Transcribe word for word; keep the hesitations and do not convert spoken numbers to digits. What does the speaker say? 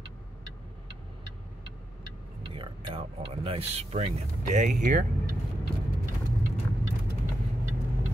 We are out on a nice spring day here.